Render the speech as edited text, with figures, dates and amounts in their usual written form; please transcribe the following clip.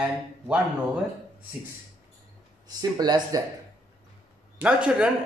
And 1 over 6. Simple as that. Now children,